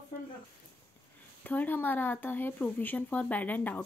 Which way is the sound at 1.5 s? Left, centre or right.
Left.